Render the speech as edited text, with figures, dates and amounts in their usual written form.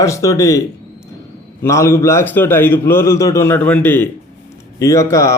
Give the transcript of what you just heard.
తోటి 4 బ్లాక్స్ తోటి 5 ఫ్లోర్లతోటి ఉన్నటువంటి ఈ యొక్క.